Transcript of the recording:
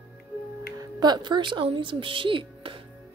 But first I'll need some sheep.